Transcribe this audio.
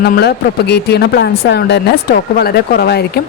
നമ്മൾ പ്രൊപ്പഗേറ്റ് ചെയ്യുന്ന പ്ലാന്റ്സ് ആയതുകൊണ്ട് തന്നെ സ്റ്റോക്ക് വളരെ കുറവായിരിക്കും.